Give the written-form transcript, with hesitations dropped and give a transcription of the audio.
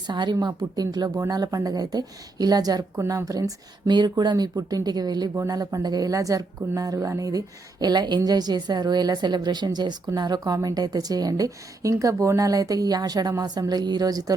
సారి మా పుట్టింట్లో బోనాల పండుగ అయితే ఇలా జరుపుకున్నాం ఫ్రెండ్స్. మీరు కూడా మీ పుట్టింటికి వెళ్ళి బోనాల పండుగ ఎలా జరుపుకున్నారు అనేది, ఎలా ఎంజాయ్ చేశారు, ఎలా సెలబ్రేషన్ చేసుకున్నారో కామెంట్ అయితే చేయండి. ఇంకా బోనాలు అయితే ఈ ఆషాఢ మాసంలో ఈ రోజుతో.